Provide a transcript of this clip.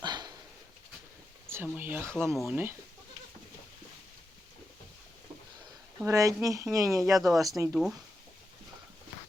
Це мої ахламони. Вредні. Ні, ні, я до вас не йду.